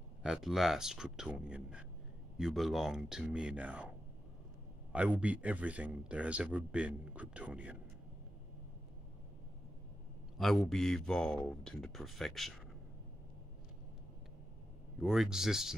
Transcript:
At last, Kryptonian, you belong to me now. I will be everything there has ever been, Kryptonian. I will be evolved into perfection. Your existence.